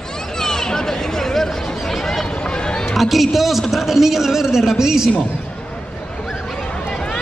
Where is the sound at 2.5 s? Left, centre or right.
Left.